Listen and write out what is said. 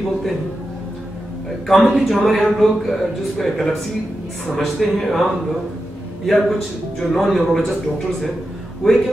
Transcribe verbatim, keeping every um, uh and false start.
बोलते हैं। कॉमनली जो हमारे यहाँ लोग जिसको एपिलेप्सी समझते हैं आम लोग या कुछ जो non neurologist doctors हैं, वो ये।